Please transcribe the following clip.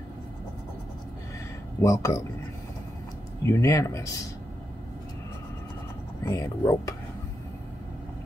Welcome. Unanimous. And rope.